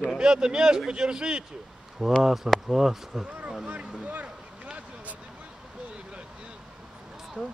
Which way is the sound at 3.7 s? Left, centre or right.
Right.